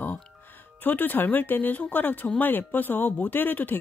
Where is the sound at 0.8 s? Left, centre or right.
Left.